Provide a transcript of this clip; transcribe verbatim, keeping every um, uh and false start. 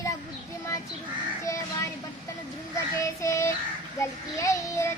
బుద్ధి మార్చి రుద్దిచే వారి భర్తను దృంగజేసే గలికి.